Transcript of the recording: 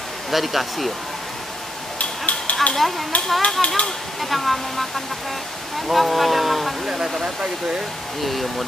Nggak dikasih ya? Ada sendok, soalnya kadang kita nggak mau makan pakai sendok, pada makan. Rata-rata gitu ya. Iya, mau.